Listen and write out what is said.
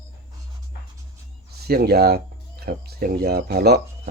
เสี่ยงยาครับเสี่ยงยาพาเลาะ